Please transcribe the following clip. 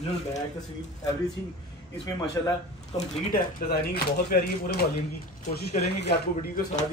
Back, तस्वीर, everything इसमें माशाल्लाह कंप्लीट है। डिजाइनिंग बहुत प्यारी है पूरे वॉल्यूम की। कोशिश करेंगे कि आपको वीडियो के साथ।